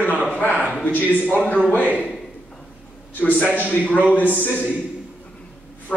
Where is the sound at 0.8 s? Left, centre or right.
Left.